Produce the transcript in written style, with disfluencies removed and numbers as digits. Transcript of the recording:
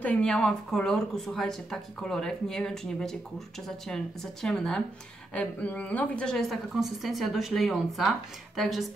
Tutaj miałam w kolorku, słuchajcie, taki kolorek. Nie wiem, czy nie będzie, kurczę, za ciemne. No widzę, że jest taka konsystencja dość lejąca, także.